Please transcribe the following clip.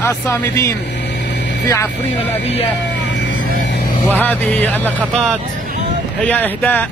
الصامدين في عفرين الأبية، وهذه اللقطات هي إهداء.